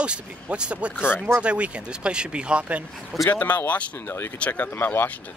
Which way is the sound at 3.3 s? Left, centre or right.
Left.